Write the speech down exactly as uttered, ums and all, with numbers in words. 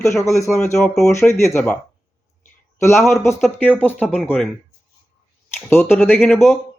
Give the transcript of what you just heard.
তো সকল ইসলামের জবাবটা অবশ্যই দিয়ে যাবা। তো লাহোর প্রস্তাব কে উপস্থাপন করেন? তো উত্তরটা দেখে নেব।